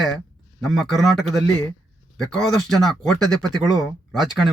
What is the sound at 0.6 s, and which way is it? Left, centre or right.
Speech, centre.